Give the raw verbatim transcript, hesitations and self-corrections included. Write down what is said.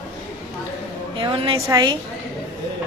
ఏమున్నాయి సాయి?